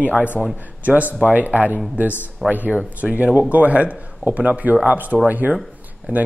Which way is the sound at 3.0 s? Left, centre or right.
Right.